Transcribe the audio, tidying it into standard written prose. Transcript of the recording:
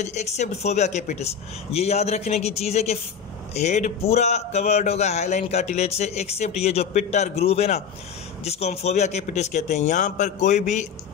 Except fovea capitis. ये याद रखने की चीज़ है कि हेड पूरा कवर्ड होगा हाइलाइन कार्टिलेज से, एक्सेप्ट ये जो पिट और ग्रूव है ना, जिसको हम फोविया कैपिटिस कहते हैं, यहाँ पर कोई भी।